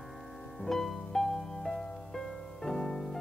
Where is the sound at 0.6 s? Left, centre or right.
Centre.